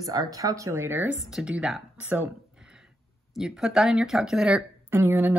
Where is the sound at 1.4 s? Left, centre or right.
Centre.